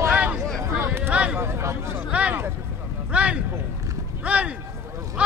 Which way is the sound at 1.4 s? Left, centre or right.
Right.